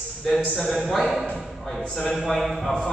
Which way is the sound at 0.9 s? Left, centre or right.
Centre.